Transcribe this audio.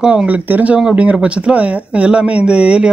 அவங்களுக்கு தெரிஞ்சவங்க அப்படிங்கிற பட்சத்தில் எல்லாமே இந்த ஏரியா.